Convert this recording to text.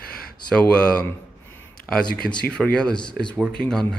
So as you can see, Feryal is working on